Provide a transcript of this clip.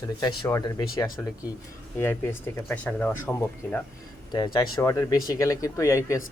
আসলে 400 ওয়াটের বেশি আসলে কি এই আইপিএস থেকে প্রেশার দেওয়া সম্ভব কিনা। তো 400 ওয়াটের বেশি গেলে কিন্তু এই আইপিএস।